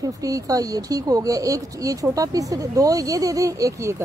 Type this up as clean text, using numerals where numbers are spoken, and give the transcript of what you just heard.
50 का ये ठीक हो गया। एक ये छोटा पीस, दो ये दे दें, एक ये कर।